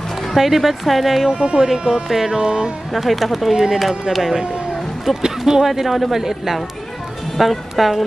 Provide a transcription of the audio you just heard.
Tiny Buds sana yung kukunin ko, pero nakita ko tong Unilove na buy one take. Kumuha din ako ng maliit lang. Pang